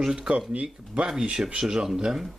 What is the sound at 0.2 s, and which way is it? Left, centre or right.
A man's voice, right.